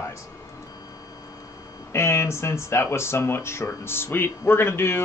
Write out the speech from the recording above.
And since that was somewhat short and sweet, we're going to do